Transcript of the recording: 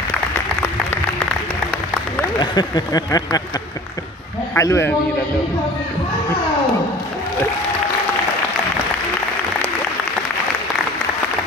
حلوة يا أميرة اللعبة.